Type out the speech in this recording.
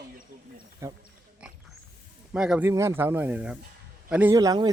ครับ มากับทีมงานสาวน้อยนี่นะครับ อันนี้อยู่หลังเว